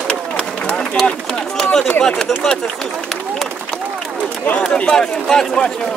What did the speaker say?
Sus, bă, din față, din față, sus! Sus, în față, în față!